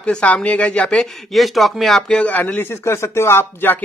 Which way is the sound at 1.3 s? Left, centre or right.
Centre.